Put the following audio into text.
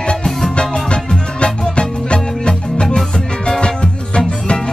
Eu vou aplicando corpo e febre, você traz.